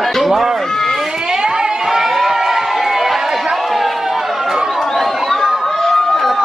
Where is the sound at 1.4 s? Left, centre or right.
Right.